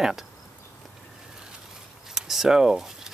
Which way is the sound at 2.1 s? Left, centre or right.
Centre.